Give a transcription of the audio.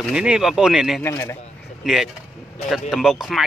នេះបងប្អូននេះហ្នឹងហើយនេះដំបូកខ្មៅ។